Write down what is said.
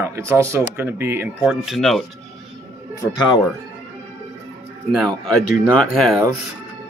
It's also going to be important to note for power. Now, I do not have